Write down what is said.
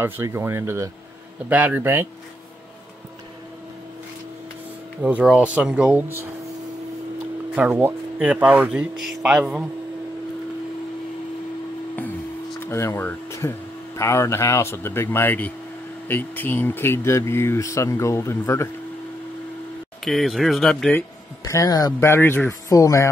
Obviously going into the battery bank. Those are all Sungolds, 100 amp hours each, 5 of them. And then we're powering the house with the big mighty 18 kW Sungold inverter. Okay, so here's an update. Batteries are full now.